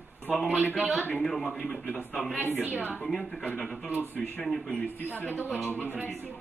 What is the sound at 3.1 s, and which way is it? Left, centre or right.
Speech, centre.